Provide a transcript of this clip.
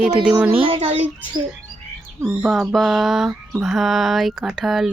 দিদিমণি, বাবা, ভাই, কাঁঠাল।